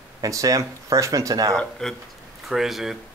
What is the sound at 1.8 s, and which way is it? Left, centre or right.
Speech, centre.